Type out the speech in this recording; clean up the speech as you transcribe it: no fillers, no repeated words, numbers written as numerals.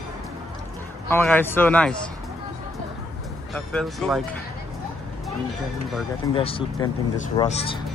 Oh my god, it's so nice. That feels like I'm in Gothenburg. I think they're still painting this rust.